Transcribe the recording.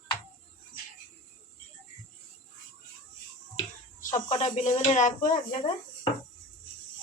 সব কটা বেলে বেলে রাখবো এক জায়গায়।